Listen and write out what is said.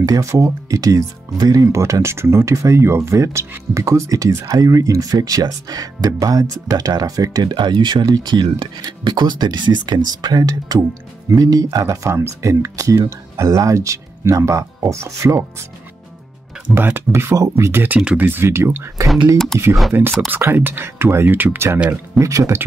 Therefore, it is very important to notify your vet because it is highly infectious. The birds that are affected are usually killed because the disease can spread to many other farms and kill a large number of flocks. But before we get into this video, kindly, if you haven't subscribed to our YouTube channel, make sure that you